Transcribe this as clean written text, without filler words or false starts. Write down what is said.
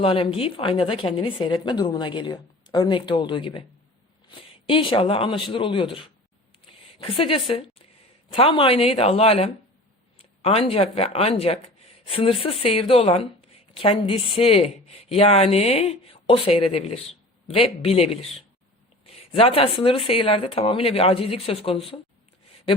Alem giyip aynada kendini seyretme durumuna geliyor. Örnekte olduğu gibi. İnşallah anlaşılır oluyordur. Kısacası tam aynayı da Allah alem ancak ve ancak sınırsız seyirde olan kendisi, yani o seyredebilir ve bilebilir. Zaten sınırlı seyirlerde tamamıyla bir acizlik söz konusu. Ve